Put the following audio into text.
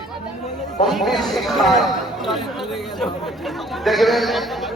ভক্তি শিক্ষায় দেখবেন।